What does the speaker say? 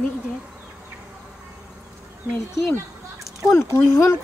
Ni je. Nelkim. Kon kui hon.